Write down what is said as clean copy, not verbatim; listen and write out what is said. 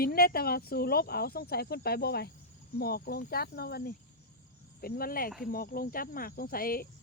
บินได้แต่ว่าสู้รบเอาสงสัยเพิ่นไปบ่ไหวหมอกลงจัดเนาะวันนี้ เป็นวันแรกที่หมอกลงจัดมากสงสัย